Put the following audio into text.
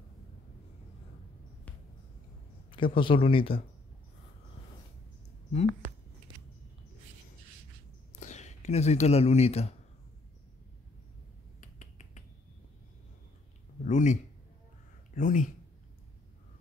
¿Qué pasó, Lunita? ¿Mm? ¿Qué necesita la Lunita? Luni. Luni.